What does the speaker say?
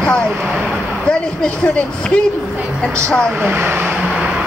Wenn ich mich für den Frieden entscheide.